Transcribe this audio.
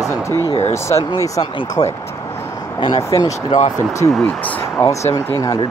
In 2 years, suddenly something clicked, and I finished it off in 2 weeks, all 1,700.